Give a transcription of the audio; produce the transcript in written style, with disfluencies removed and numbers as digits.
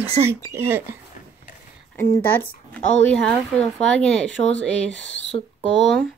Looks like it. And that's all we have for the flag, and it shows a skull.